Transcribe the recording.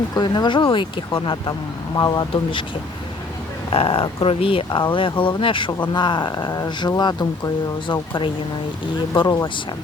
Неважливо, яких вона там мала домішки крові, але головне, що вона жила думкою за Україною і боролася.